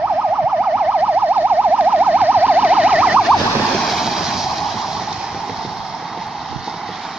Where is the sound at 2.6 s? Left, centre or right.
Right.